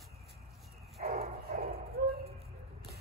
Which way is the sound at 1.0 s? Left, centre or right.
Right.